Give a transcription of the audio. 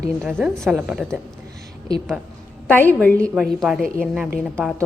அப்படின்றது சொல்லப்படுது. இப்போ தை வெள்ளி வழிபாடு என்ன அப்படின்னு பார்த்தோம்.